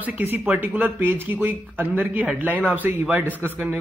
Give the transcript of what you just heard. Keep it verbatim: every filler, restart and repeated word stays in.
किसी particular page की कोई अंदर की हेडलाइन आपसे ई वाई डिस्कस करने।